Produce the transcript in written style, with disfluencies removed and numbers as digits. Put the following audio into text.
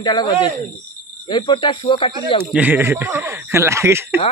ଡାଳ ଗଜେଇଛନ୍ତି, ଏଇପଟଟା ସୁଅ କାଟିକି ଯାଉଛି। ଲାଗି।